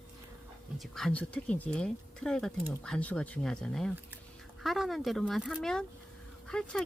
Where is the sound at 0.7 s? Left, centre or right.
Centre.